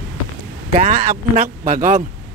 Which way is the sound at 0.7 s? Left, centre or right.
Right.